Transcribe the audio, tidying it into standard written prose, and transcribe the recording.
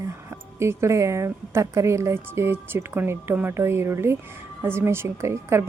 ಈ ಕಡೆ ತರಕಾರಿ ಎಲ್ಲ ಹೆಚ್ಚಿಟ್ಕೊಂಡಿದ್ದು, ಟೊಮೆಟೊ, ಈರುಳ್ಳಿ, ಹಸಿಮೆಣ್ಸಿನ್ಕಾಯಿ, ಕರ್ಬೇವು.